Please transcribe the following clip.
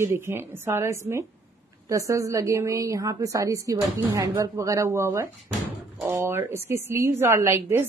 ये देखें सारा इसमें टसल्स लगे हुए हैं, यहाँ पे सारी इसकी working hand work वगैरह हुआ हुआ है। और इसके sleeves are like this.